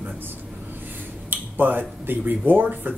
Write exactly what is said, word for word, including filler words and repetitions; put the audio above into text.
But the reward for